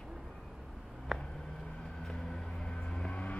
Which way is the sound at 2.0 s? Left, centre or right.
Centre.